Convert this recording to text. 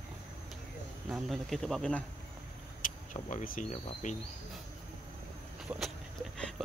ណាមិនដឹងគេធ្វើបាបវាណា ជប់ឲ្យវាស៊ីទៅបាពី។